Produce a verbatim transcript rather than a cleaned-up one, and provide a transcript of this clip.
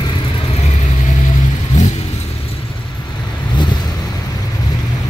(no speech)